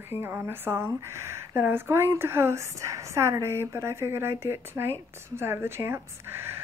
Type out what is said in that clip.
Working on a song that I was going to post Saturday, but I figured I'd do it tonight since I have the chance.